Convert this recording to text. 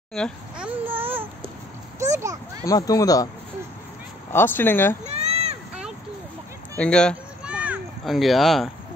அம்மா தூங்குதா? ஆஸ்டின் எங்க? எங்க? அங்கேயா?